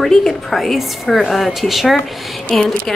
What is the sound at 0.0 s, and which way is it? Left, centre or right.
A woman's voice, centre.